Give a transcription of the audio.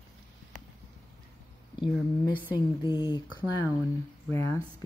You're missing the clown wrasse.